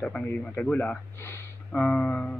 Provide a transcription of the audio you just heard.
Kita panggil makan gula.